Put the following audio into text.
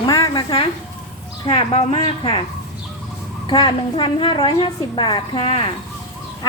มากนะคะ ค่ะเบามากค่ะ ค่ะ1,550 บาทค่ะ